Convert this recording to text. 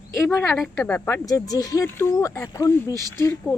এবার আরেকটা ব্যাপার, যে যেহেতু এখন বৃষ্টির কোনো